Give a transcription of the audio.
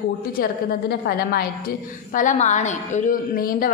കൂട്ടിച്ചേർക്കുന്നതിന്റെ ഫലമാണ് ഒരു നീണ്ട.